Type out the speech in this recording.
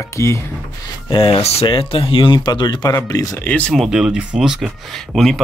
Aqui é a seta e o limpador de para-brisa. Esse modelo de Fusca, o limpador